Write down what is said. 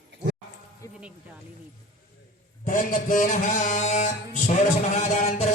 ఇది నీకు చాలు, ఇది. తదంగత్వేన షోడశ మహాదానంతర.